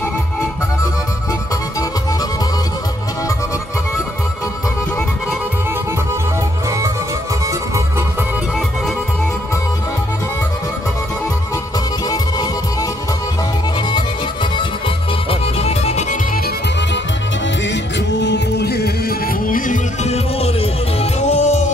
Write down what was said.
Niko bolje.